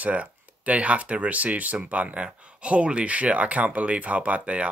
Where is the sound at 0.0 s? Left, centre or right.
Right.